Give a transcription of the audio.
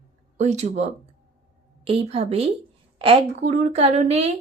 ওই যুবক। এইভাবেই এক গুরুর কারণে।